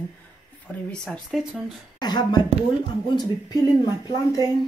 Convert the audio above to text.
For the recipe, stay tuned. I have my bowl. I'm going to be peeling my plantain.